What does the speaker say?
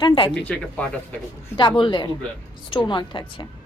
একই। নিচে একটা পার্ট আছে দেখেন, খুব Double layer। Stone work থাকছে।